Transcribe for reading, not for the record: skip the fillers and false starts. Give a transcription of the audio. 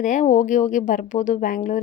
ಹೋಗಿ ಹೋಗಿ ಬರ್ಬೋದು ಬ್ಯಾಂಗ್ಳೂರ್.